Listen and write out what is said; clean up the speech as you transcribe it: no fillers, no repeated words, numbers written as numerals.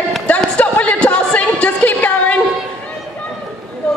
Don't stop while you're tossing, just keep going.